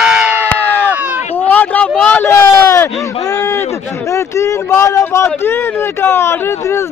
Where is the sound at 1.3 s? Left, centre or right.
Left.